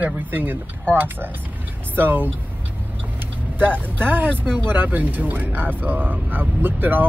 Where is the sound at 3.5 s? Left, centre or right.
Right.